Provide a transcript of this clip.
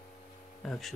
Actually.